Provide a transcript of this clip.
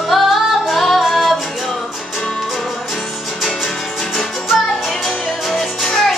All of yours. What you do is